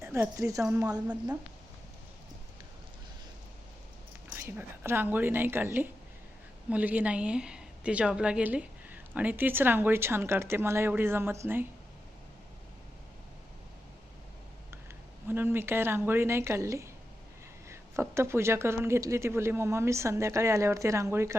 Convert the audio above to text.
रात्री जाऊन मॉलमधनं. हे बघा, रांगोळी नाही काढली, मुलगी नाही आहे, ती जॉबला गेली आणि तीच रांगोळी छान काढते, मला एवढी जमत नाही, म्हणून मी काय रांगोळी नाही काढली, फक्त पूजा करून घेतली. ती बोलली मम्मा मी संध्याकाळी आल्यावरती रांगोळी काढ.